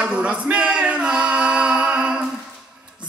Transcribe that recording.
Размеренно.